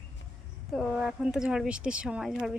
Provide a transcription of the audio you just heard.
তো এখন তো ঝড় বৃষ্টির সময়, ঝড়।